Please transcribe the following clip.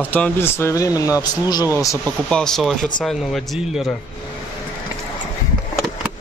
Автомобиль своевременно обслуживался, покупался у официального дилера.